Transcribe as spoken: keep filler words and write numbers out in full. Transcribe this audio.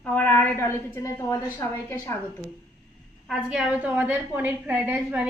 আমার আর এ ডলি কিচেনে তোমাদের সবাইকে স্বাগত। আজকে আমি তোমাদের পনির ফ্রাইড রাইস বানিয়ে।